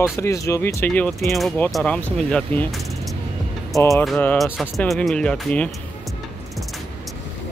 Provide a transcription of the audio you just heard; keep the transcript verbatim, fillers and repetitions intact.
Groceries जो भी चाहिए होती हैं वो बहुत आराम से मिल जाती हैं और सस्ते में भी मिल जाती हैं।